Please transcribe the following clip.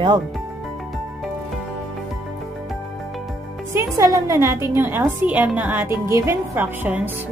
12. Since alam na natin yung LCM ng ating given fractions,